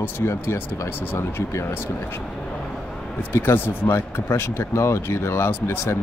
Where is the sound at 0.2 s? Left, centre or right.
Left.